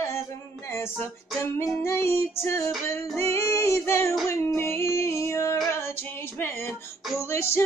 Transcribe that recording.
other man. So dumb and naive to believe that with me you're a changed man. Foolish.